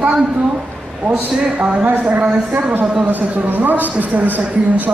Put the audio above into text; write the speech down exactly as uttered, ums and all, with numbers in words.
Tanto, hoxe, ademais de agradecervos a todas e todos vós que estedes aquí un.